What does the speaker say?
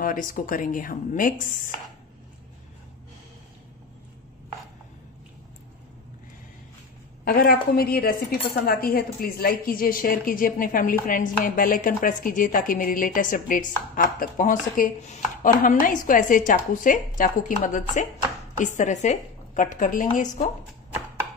और इसको करेंगे हम मिक्स। अगर आपको मेरी ये रेसिपी पसंद आती है तो प्लीज़ लाइक कीजिए, शेयर कीजिए अपने फैमिली फ्रेंड्स में, bell icon press कीजिए ताकि मेरी लेटेस्ट अपडेट्स आप तक पहुंच सके। और हम ना इसको ऐसे चाकू की मदद से इस तरह से कट कर लेंगे इसको।